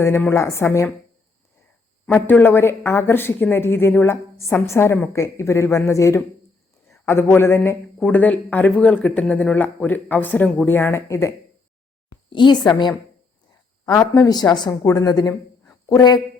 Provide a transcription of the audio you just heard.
ുമുള്ള സമയം. മറ്റുള്ളവരെ ആകർഷിക്കുന്ന രീതിയിലുള്ള സംസാരമൊക്കെ ഇവരിൽ വന്നു ചേരും. അതുപോലെ തന്നെ കൂടുതൽ അറിവുകൾ കിട്ടുന്നതിനുള്ള ഒരു അവസരം കൂടിയാണ് ഇത്. ഈ സമയം ആത്മവിശ്വാസം കൂടുന്നതിനും കുറേ